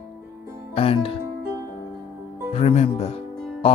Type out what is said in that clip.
And remember,